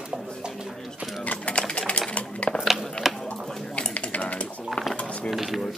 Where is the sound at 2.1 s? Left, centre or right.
Left.